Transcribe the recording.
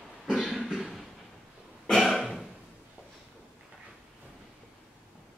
(no speech)